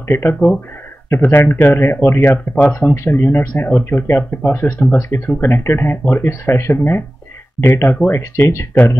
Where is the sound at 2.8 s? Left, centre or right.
Left.